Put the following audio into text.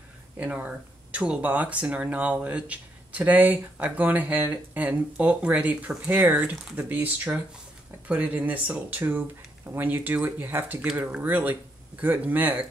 In our toolbox, in our knowledge. Today, I've gone ahead and already prepared the Bistre. I put it in this little tube, and when you do it, you have to give it a really good mix.